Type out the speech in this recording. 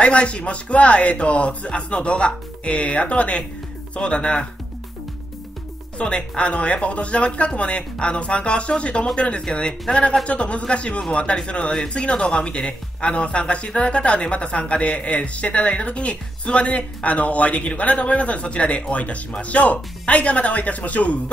イブ配信、もしくは、明日の動画、あとはね、そうだな。そうね、やっぱお年玉企画もね、参加はしてほしいと思ってるんですけどね、なかなかちょっと難しい部分もあったりするので、次の動画を見てね、参加していただく方はね、また参加で、していただいた時に、通話でね、お会いできるかなと思いますので、そちらでお会いいたしましょう。はい、ではまたお会いいたしましょう。